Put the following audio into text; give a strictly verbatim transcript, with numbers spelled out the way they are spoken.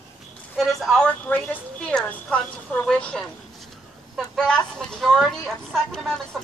It is our greatest fears come to fruition. The vast majority of Second Amendment